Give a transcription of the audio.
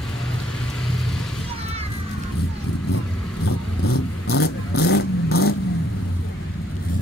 (no speech)